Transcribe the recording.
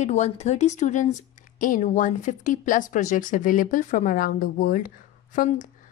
130 students in 150 plus projects available from around the world, from